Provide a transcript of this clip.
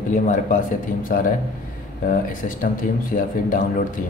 हमारे पास ये थीम्स आ रहा है, सिस्टम थीम्स या फिर डाउनलोड थीम।